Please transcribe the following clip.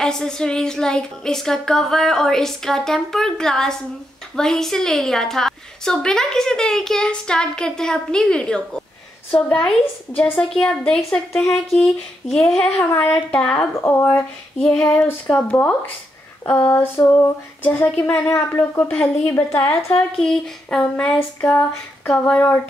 Accessories like इसका cover और इसका टेम्पर ग्लास वहीं से ले लिया था। सो बिना किसी देरी के स्टार्ट करते हैं अपनी वीडियो को। सो गाइस, जैसा कि आप देख सकते हैं कि ये है हमारा टैब और ये है उसका बॉक्स। सो जैसा कि मैंने आप लोग को पहले ही बताया था कि मैं इसका कवर और